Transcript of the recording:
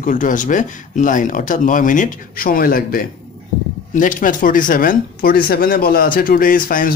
Equal to আসবে 9, অর্থাৎ 9 minute সময় লাগবে। Next math 47। 47-এ বলা আছে 2 days 5।